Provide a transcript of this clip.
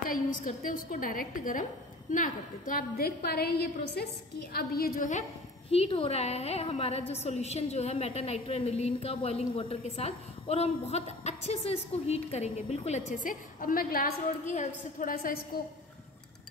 का यूज़ करते, उसको डायरेक्ट गर्म ना करते। तो आप देख पा रहे हैं ये प्रोसेस कि अब ये जो है हीट हो रहा है हमारा जो सॉल्यूशन जो है मेटानाइट्रोएनिलीन का बॉइलिंग वाटर के साथ, और हम बहुत अच्छे से इसको हीट करेंगे, बिल्कुल अच्छे से। अब मैं ग्लास रॉड की हेल्प से थोड़ा सा इसको